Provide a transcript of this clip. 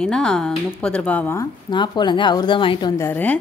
30 ரூபாவாம். நான் போகலங்க, அவர் தான் வாங்கிட்டு வந்தார்.